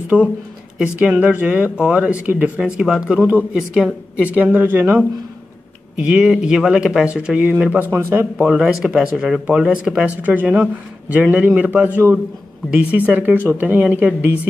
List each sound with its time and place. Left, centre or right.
0.1 s a woman's voice: centre
5.9 s speech: centre
7.9 s a woman's voice: right
8.4 s a woman's voice: centre